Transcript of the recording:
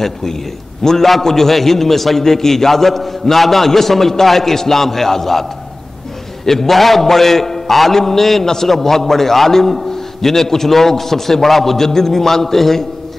हुई है। मुल्ला को जो है हिंद में सजदे की इजाज़त, नादा ये समझता है कि इस्लाम है आज़ाद। एक बहुत बड़े आलिम ने, न सिर्फ बहुत बड़े आलिम जिन्हें कुछ लोग सबसे बड़ा मुजद्दिद भी मानते हैं,